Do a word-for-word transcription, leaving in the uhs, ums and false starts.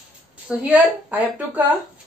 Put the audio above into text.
So here I have took a